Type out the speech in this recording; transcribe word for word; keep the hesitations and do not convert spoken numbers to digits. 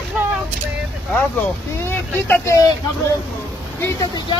Hazlo. Sí, quítate, cabrón. Quítate ya.